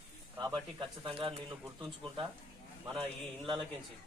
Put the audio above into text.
కాబట్టి ఖచ్చితంగా నిన్ను గుర్తుంచుకుంటా మన ఈ ఇండ్లకించి.